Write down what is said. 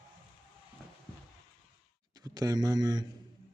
Tutaj mamy.